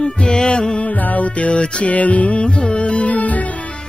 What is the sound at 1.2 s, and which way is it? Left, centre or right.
Music, left.